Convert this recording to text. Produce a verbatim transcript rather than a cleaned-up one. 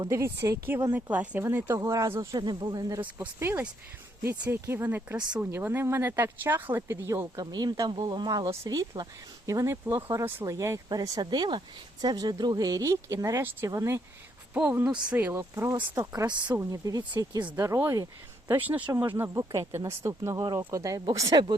Дивіться, які вони класні. Вони того разу вже не були, не розпустились. Дивіться, які вони красуні. Вони в мене так чахли під йолками, їм там було мало світла, і вони плохо росли. Я їх пересадила, це вже другий рік, і нарешті вони в повну силу. Просто красуні. Дивіться, які здорові. Точно, що можна букети наступного року, дай Бог все буде.